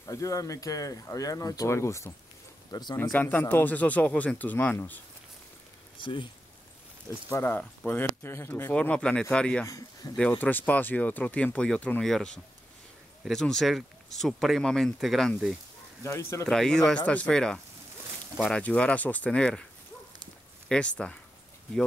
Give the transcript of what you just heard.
Ayúdame, que habían Con todo el gusto. Personas. Me encantan todos esos ojos en tus manos. Sí, es para poderte ver mejor. Tu forma planetaria de otro espacio, de otro tiempo y otro universo. Eres un ser supremamente grande, ¿Ya viste lo que tengo en la traído a esta cabeza? esfera para ayudar a sostener esta y